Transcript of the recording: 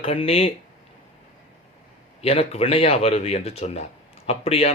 கண்ணே எனக்கு வினையா வருது என்று சொன்னார். அப்படியா?